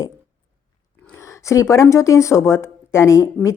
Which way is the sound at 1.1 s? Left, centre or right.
Left.